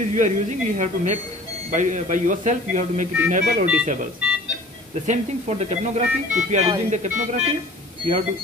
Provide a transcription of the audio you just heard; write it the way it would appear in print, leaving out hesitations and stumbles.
You are using, you have to make by yourself, you have to make it enable or disable. The same thing for the capnography. If you are using the capnography, you have to